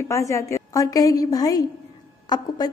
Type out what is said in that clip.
पास जाती है और कहेगी, भाई आपको पता।